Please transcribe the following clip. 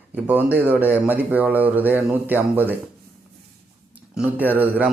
இப்போ வந்து இதோட மதிப்பு எவ்வளோ வருது? 150, 160 கிராம்.